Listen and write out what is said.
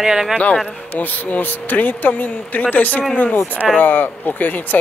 Olha a minha Não, cara. Uns 30 minutos, 35 minutos, porque a gente saiu.